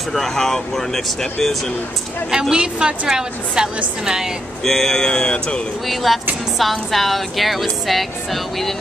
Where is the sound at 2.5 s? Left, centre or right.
Centre.